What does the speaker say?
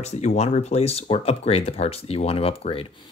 That you want to replace or upgrade the parts that you want to upgrade.